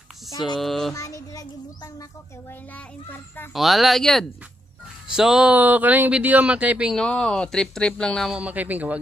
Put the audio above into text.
So Money dira gibutang nako kay way lain kwarta. Wala gyud. So kaning video mga kaiping no, trip-trip lang namo mga kaiping.